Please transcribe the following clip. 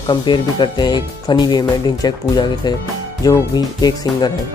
Compare भी करते हैं एक फनी वे में ढिंचैक पूजा के से, जो भी एक सिंगर है।